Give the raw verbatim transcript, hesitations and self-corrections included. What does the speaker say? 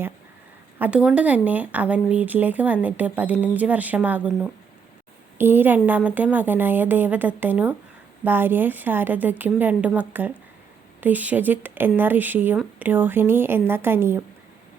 അതുകൊണ്ടുതന്നെ അവൻ വീട്ടിലേക്ക് വന്നിട്ട് പതിനഞ്ച് വർഷമാകുന്നു. ഇനി രണ്ടാമത്തെ മകനായ ദേവദത്തനു ഭാര്യ ശാരദയ്ക്കും രണ്ടു മക്കൾ. ഋഷ്യജിത്ത് എന്ന ഋഷിയും രോഹിണി എന്ന കനിയും.